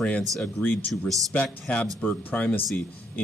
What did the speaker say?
France agreed to respect Habsburg primacy.